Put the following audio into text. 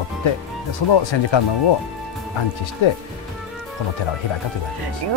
って、その千手観音を安置してこの寺を開いたと言われています。